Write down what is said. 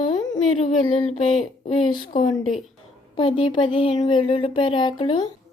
మీరు వెల్లుల్లిపాయ వేసుకోండి. 10-15 వెల్లుల్లిపాయ రేకలు.